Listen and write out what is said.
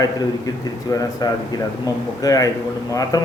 ഒരിക്കലും തിരിച്ചു വരാൻ സാധിക്കില്ല. അത് മമ്മൂക്ക ആയതുകൊണ്ട് മാത്രം.